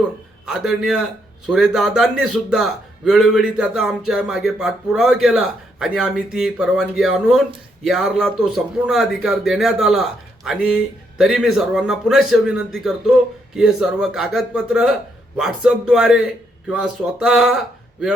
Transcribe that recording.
आदरणीय सुरेशदादांनी सुद्धा वेळोवेळी त्याचा आमच्या मागे पाठपुरावा केला आणि आम्ही ती परवानगी आणून यारला तो संपूर्ण अधिकार देण्यात आला. आणि तरी मी सर्वांना पुनश्च विनंती करतो की हे सर्व कागदपत्र व्हॉट्सअपद्वारे किंवा स्वतः वेळ.